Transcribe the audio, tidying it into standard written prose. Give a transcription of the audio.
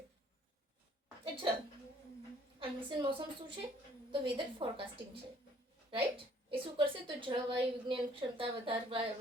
અચ્છા, આ મિશન મોસમ શું છે? તો વેધર ફોરકાસ્ટિંગ છે, રાઈટ? એ શું કરશે? તો જળવાયુ વિજ્ઞાન ક્ષમતા વધારવા.